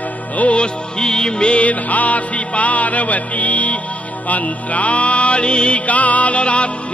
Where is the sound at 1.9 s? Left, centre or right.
Left.